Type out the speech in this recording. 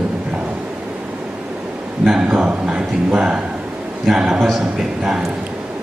เรา นั่นก็หมายถึงว่างานเราก็สำเร็จได้